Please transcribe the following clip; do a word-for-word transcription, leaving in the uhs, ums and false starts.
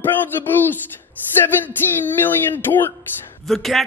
Pounds of boost, seventeen million torques. The